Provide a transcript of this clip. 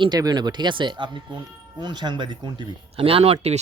Interview নেবো, ঠিক আছে? আপনি কোন কোন সাংবাদিক, কোন টিভি? আমি আনোয়ার টিভি।